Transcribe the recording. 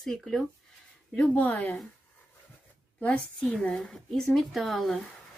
Циклю любая пластина из металла.